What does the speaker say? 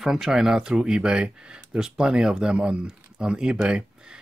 From China through eBay. There's plenty of them on eBay.